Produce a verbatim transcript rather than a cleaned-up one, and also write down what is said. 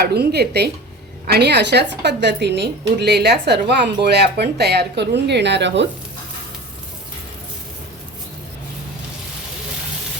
काढून घेते आणि अशाच पद्धतीने उरलेल्या सर्व आंबोळ्या आपण तयार करून घेणार आहोत.